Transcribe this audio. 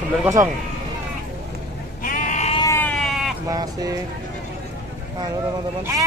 90. Masih anu teman-teman.